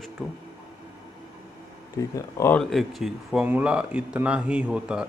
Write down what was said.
2, ठीक है। और एक चीज़, फॉर्मूला इतना ही होता।